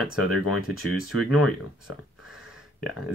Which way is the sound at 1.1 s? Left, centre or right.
Left.